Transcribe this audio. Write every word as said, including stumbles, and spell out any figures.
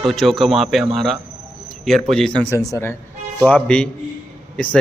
Auto चौक है, वहाँ पे हमारा air position sensor है। तो आप भी इस।